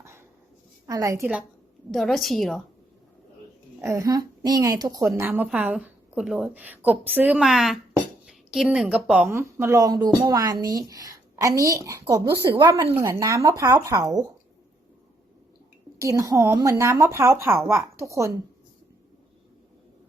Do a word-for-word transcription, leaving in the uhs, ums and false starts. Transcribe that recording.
อะไรที่รักดอรชีเหรอ เออฮะ นี่ไงทุกคนน้ำมะพร้าวคุณโรสกบซื้อมากินหนึ่งกระป๋องมาลองดูเมื่อวานนี้ อันนี้กบรู้สึกว่ามันเหมือนน้ำมะพร้าวเผากลิ่นหอมเหมือนน้ำมะพร้าวเผาอะทุกคน